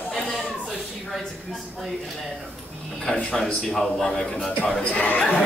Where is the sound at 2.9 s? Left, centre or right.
Left.